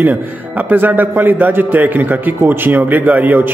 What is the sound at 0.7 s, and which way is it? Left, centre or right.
A man's voice, right.